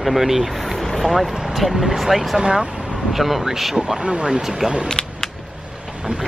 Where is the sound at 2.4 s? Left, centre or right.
Right.